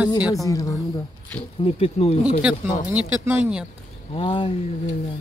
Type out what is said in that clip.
Не газировано, да. Не питную. Не питной, не питной нет. Ай, блядь.